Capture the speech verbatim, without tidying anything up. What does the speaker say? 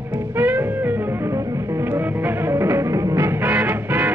(no speech)